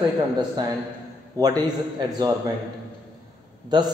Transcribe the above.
Try to understand what is adsorbent. The